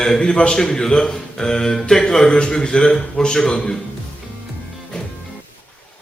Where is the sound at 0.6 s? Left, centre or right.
Centre.